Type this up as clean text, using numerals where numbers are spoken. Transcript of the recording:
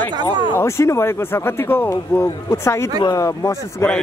हौसिनु भएको छ, कतिको उत्साहित महसुस गराइ?